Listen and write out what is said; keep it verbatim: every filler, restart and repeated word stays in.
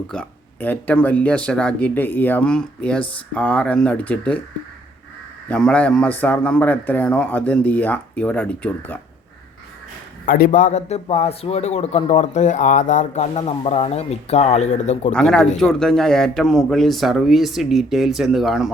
കൊടുക്കുക. ഏറ്റവും വലിയ അക്ഷരാക്കിയിട്ട് M S R എന്നടിച്ചിട്ട് നമ്മളെ M S R number എത്രയാണോ അതെന്ത് ചെയ്യുക, ഇവിടെ അടിച്ചു കൊടുക്കുക. അടിഭാഗത്ത് പാസ്വേഡ് കൊടുക്കേണ്ടോടത്ത് ആധാർ കാർഡിന്റെ നമ്പറാണ് മിക്ക ആളുകളുടെതും കൊടുക്കുന്നത്. അങ്ങനെ അടിച്ചു കൊടുത്തു കഴിഞ്ഞാൽ ഏറ്റവും മുകളിൽ സർവീസ് ഡീറ്റെയിൽസ് എന്ന് കാണും.